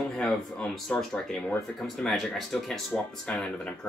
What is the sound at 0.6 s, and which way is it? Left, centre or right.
Speech, centre.